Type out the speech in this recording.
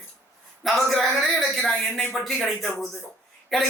நவகிரகங்களே எனக்கு நான் என்னை பற்றி கணித்த பொழுது எனக்கு.